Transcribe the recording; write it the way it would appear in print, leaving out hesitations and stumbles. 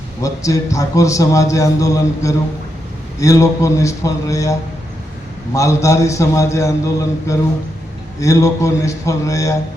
વચ્ચે ઠાકોર સમાજે આંદોલન કર્યું, એ લોકો નિષ્ફળ રહ્યા. માલધારી સમાજે આંદોલન કર્યું, એ લોકો નિષ્ફળ રહ્યા.